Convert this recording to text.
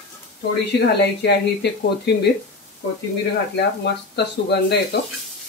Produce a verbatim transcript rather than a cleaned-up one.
थोडीशी घालायची आहे इथे कोथिंबीर. कोथिंबीर घातल्यावर मस्त सुगंध येतो.